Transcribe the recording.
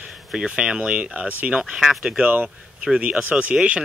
for your family, so you don't have to go through the association.